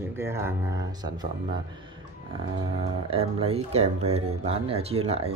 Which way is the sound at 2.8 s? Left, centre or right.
Right.